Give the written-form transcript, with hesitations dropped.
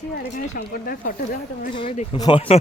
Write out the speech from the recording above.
আর এখানে শঙ্করদার ফটো দেওয়া, তোমরা সবাই দেখতে।